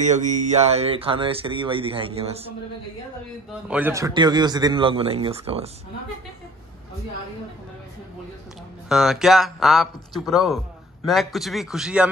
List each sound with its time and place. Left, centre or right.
0.0 s speech: right
3.6 s speech: centre
8.8 s speech: centre